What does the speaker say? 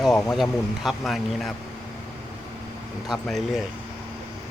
ออกมันจะหมุนทับมาอย่างนี้นะครับ หมุนทับมาเรื่อยๆ